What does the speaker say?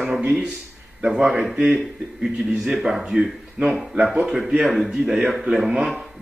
S'enorgueillisse d'avoir été utilisé par Dieu. Non, l'apôtre Pierre le dit d'ailleurs clairement.